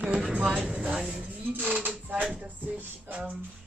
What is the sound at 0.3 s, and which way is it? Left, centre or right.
Music, right.